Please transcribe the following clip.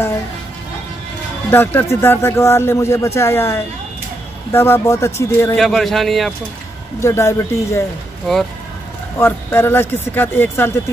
Doctor Siddharth Agarwal ने मुझे बचाया है। दवा बहुत अच्छी दे रहे हैं। क्या परेशानी है आपको? जो डायबिटीज है और पैरालाइज की शिकायत 1 साल से।